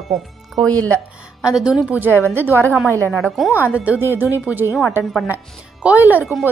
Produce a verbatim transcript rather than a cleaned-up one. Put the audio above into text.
இருக்கும் கோயிலில். அந்த துணி பூஜை வந்து துவாரகாமாயில் நடக்கும். அந்த துணி துணி பூஜையும் அட்டன் பண்ணேன். கோயிலில் இருக்கும்போது.